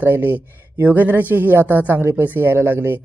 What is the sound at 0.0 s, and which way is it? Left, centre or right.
Speech, right.